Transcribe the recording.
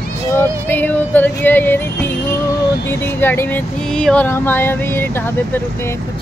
और पीहू उतर गया, ये नहीं पीहू दीदी की गाड़ी में थी और हम आए अभी ये ढाबे पे रुके हैं कुछ।